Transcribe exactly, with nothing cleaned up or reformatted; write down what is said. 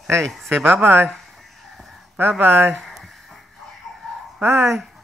Hey, say bye-bye. Bye-bye. Bye.